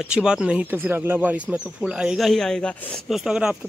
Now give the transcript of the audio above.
अच्छी बात, नहीं तो फिर अगला बार इसमें तो फूल आएगा ही आएगा। दोस्तों अगर आपके